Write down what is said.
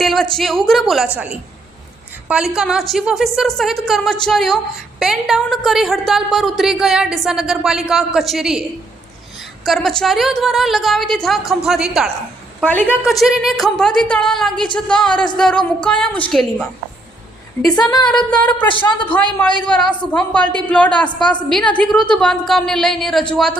વચ્ચે ઉગ્ર બોલાચાલી. પાલિકાના ચીફ ઓફિસર સહિત કર્મચારીઓ પેન ડાઉન કરી હડતાલ પર ઉતરી ગયા. ડીસા નગરપાલિકા કચેરીએ કર્મચારીઓ દ્વારા લગાવી દીધા ખંભાતી તાળા. પાલિકા કચેરીને ખંભાતી તાળા લાગી જતા અરજદારો મુકાયા મુશ્કેલીમાં. ડીસાના અરજદાર પ્રશાંતભાઈ માળી દ્વારા શુભમ પાર્ટી પ્લોટ આસપાસ બિનઅધિકૃત બાંધકામને લઈને રજૂઆત.